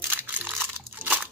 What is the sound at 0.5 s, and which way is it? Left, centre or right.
Crumpling, right.